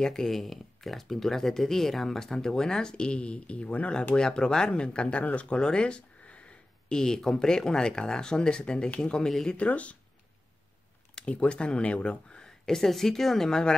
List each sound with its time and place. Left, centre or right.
0.0 s speech: centre; by 5.6 s left
5.6 s a sound: centre
7.0 s speech: centre
9.6 s speech: left
11.1 s speech: left